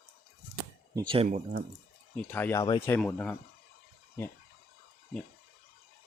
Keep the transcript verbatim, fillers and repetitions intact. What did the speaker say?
นี่ใช่หมดนะครับ นี่ทายาไว้ใช่หมดนะครับ เนี่ย เนี่ย